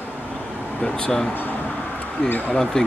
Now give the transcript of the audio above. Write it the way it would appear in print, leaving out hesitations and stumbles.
But yeah, I don't think